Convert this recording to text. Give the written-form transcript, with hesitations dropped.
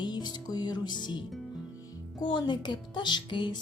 Київської Русі. Коники, пташки,